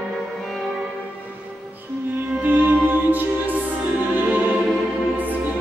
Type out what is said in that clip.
Kiedy cię, synku.